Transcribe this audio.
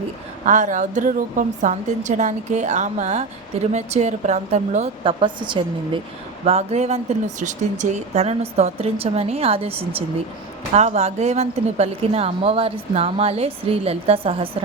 ఆ రౌద్ర రూపం శాంతించడానికే ఆమె తిరుమెచ్చేరు ప్రాంతంలో తపస్సు చెందింది. వాగ్గేయవంతుని సృష్టించి తనను స్తోత్రించమని ఆదేశించింది. ఆ వాగ్గేయవంతుని పలికిన అమ్మవారి నామాలే శ్రీ లలిత సహస్ర.